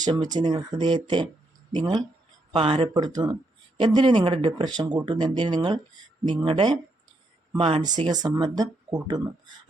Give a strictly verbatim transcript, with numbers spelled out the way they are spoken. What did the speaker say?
വെച്ച് നിങ്ങൾ ഹൃദയത്തെ നിങ്ങൾ ഭാരപ്പെടുത്തുന്നു? എന്തിന് നിങ്ങളുടെ ഡിപ്രഷൻ കൂട്ടുന്നു? എന്തിന് നിങ്ങൾ നിങ്ങളുടെ മാനസിക സമ്മർദ്ദം കൂട്ടുന്നു?